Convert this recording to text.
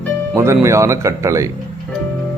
முதன்மையான கட்டளை.